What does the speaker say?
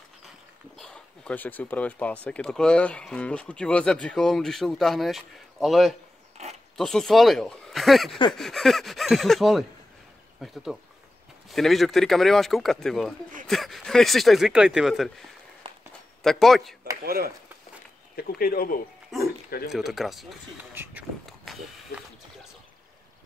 Ukaž, jak si upravuješ pásek, je to... Takhle, trošku ti vyleze břicho, když to utáhneš, ale to jsou svaly, jo. To jsou svaly. Nechte to. Ty nevíš, do které kamery máš koukat, ty vole. Ty nejsi tak zvyklý, ty vole, tady. Tak pojď. Tak pojďme. Tak koukej do obou. Ty jo, to krásný.